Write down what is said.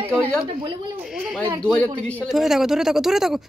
হয়ে যাক। বলে বলে ওদের মানে 2030 সালে। ধরে থাকো, ধরে থাকো, ধরে থাকো।